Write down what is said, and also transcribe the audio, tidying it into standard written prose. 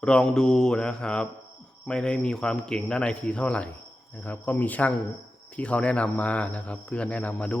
ลองดูนะครับ ไม่ได้มีความเก่งด้านไอทีเท่าไหร่นะครับ ก็มีช่างที่เขาแนะนำมานะครับ เพื่อนแนะนำมาด้